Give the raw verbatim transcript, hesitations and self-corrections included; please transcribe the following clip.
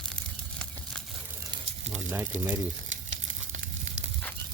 દાંતી માર્યું છે.